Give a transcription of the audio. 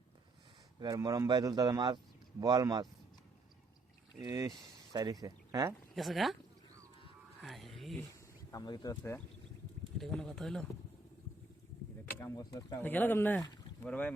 এবার মরম ভাই তুলতে মাছ, বোয়াল মাছ। ইস, সারিছে। হ্যাঁ। গেছে গা। কাম দিতে আছে। এটা কোনো কথা হইলো? এটা কাম করছে। গেল কেমনে? বড় ভাই।